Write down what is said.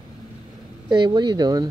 Hey, what are you doing?